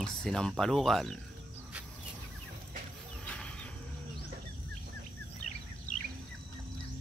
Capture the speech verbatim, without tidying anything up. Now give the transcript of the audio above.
Sinampalukan.